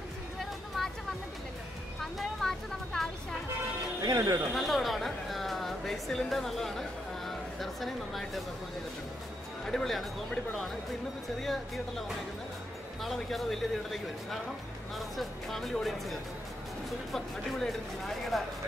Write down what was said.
ഇതുവരെ ഒന്നും മാറ്റം വന്നിട്ടില്ലല്ലോ. അങ്ങനെ ഒരു മാറ്റം നമുക്ക് ആവശ്യമാണ്. എങ്ങനെയുണ്ട് ചേട്ടാ? നല്ല പടമാണ്. ബേസിലിന്റെ നല്ലതാണ്. ദർശനയും നന്നായിട്ട് പെർഫോം ചെയ്തിട്ടുണ്ട്. അടിപൊളിയാണ്, കോമഡി പടമാണ്. ഇപ്പോൾ ഇന്നിപ്പോൾ ചെറിയ തിയേറ്ററിലാണ് വന്നേക്കുന്നത്. നാളെ മിക്കവാറും വലിയ തിയേറ്ററിലേക്ക് വരും. കാരണം നിറച്ച് ഫാമിലി ഓഡിയൻസ് കയറും. സൂപ്പർ, അടിപൊളിയായിട്ട്.